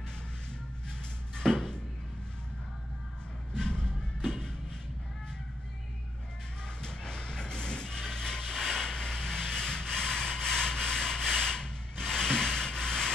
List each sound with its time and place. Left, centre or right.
1.3 s a sound: left
3.5 s music: left
6.8 s vehicle: left